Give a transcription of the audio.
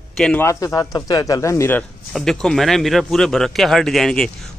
Canvas के साथ सबसे ज़्यादा चल रहा है मिरर। अब देखो मैंने मिरर पूरे भर रखे हर डिजाइन के।